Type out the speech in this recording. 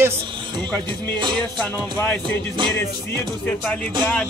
Nunca desmereça, não vai ser desmerecido, cê tá ligado?